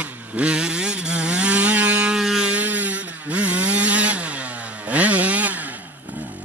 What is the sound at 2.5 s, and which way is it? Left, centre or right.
Wood, right.